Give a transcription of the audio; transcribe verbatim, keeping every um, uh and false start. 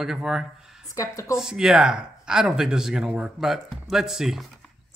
Looking for? Skeptical? Yeah, I don't think this is gonna work, but let's see.